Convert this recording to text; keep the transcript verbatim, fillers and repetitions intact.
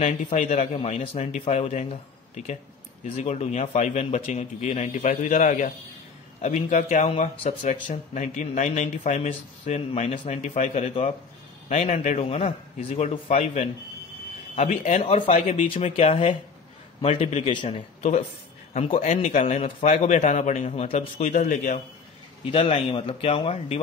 Ninety five इधर आके minus ninety five हो जाएगा, ठीक है, is equal to यहाँ फाइव एन बचेंगे क्योंकि ये नाइन्टी फाइव तो इधर आ गया। अब इनका क्या होगा subtraction, nineteen nine ninety five में से minus ninety five करें तो आप नाइन हंड्रेड होगा ना, is equal to five n. अभी एन और फाइव के बीच में क्या है, मल्टीप्लीकेशन है, तो हमको एन निकालना है ना, तो फाइव को भी हटाना पड़ेगा, मतलब इसको इधर लेके आओ, इधर लाएंगे मतलब क्या होगा, डिवाइड।